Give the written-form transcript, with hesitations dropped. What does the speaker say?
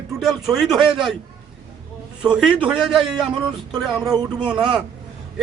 Total শহীদ হয়ে যায়, শহীদ হয়ে যায়, এই আমরণ স্থলে আমরা উঠব না।